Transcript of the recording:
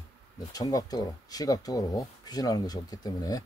청각적으로, 시각적으로 표시나는 것이 없기 때문에.